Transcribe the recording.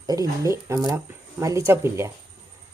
ഒരില്ലി നമ്മളെ മല്ലിച്ചപ്പില്ലേ,